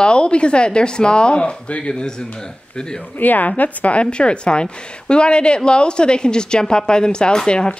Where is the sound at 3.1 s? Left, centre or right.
Left.